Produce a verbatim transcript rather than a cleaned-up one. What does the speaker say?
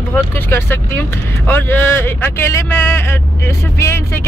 बहुत कुछ कर सकती हूँ। और अकेले मैं सिर्फ ये इनसे।